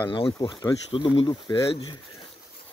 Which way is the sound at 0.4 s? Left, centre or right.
Left.